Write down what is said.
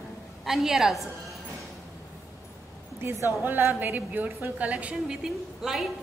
And here also. These all are very beautiful collection within light.